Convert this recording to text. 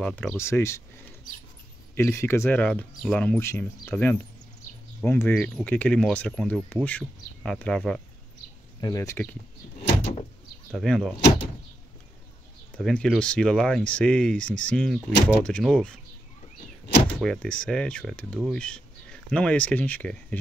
Lado para vocês, ele fica zerado lá no multímetro, tá vendo? Vamos ver o que que ele mostra quando eu puxo a trava elétrica aqui. Tá vendo, ó? Tá vendo que ele oscila lá em 6, em 5 e volta de novo? Foi até 7, foi até 2. Não é isso que a gente quer. A